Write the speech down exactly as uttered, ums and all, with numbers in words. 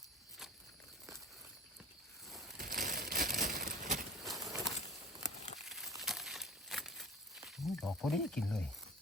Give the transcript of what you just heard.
ดอกพอดีกินเลย